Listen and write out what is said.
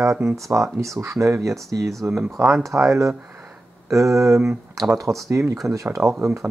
Zwar nicht so schnell wie jetzt diese Membranteile, aber trotzdem, die können sich halt auch irgendwann